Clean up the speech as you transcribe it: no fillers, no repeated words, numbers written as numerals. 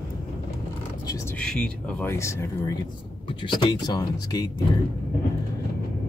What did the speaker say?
It's just a sheet of ice everywhere. You could put your skates on and skate here.